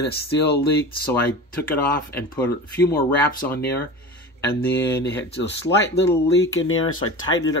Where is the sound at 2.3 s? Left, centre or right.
Centre.